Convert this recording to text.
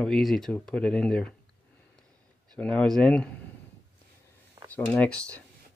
Easy to put it in there. So now it's in. So next,